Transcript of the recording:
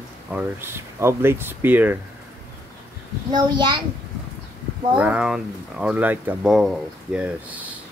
Or oblate sphere. No yan. Ball. Round or like a ball. Yes.